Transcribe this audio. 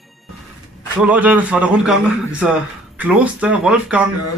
So Leute, das war der Rundgang dieser Kloster Wolfgang.